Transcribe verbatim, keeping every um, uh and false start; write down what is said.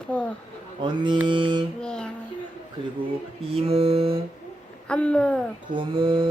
보, 언니, 냥, 그리고 이모, 엄무, 고모.